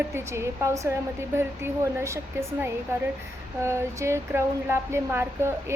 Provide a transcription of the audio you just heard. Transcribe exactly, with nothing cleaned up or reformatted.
भरतीची पावसाळ्यामध्ये भरती होणं शक्यच नाही, कारण जे ग्राउंडला आपले मार्क.